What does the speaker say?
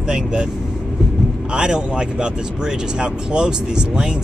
Thing that I don't like about this bridge is how close these lanes